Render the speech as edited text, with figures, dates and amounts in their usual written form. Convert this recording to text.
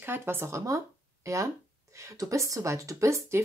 Was auch immer, ja. Du bist soweit, du bist